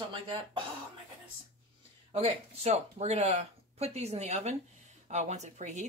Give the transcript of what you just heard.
Something like that. Oh my goodness. Okay, so we're gonna put these in the oven once it preheats.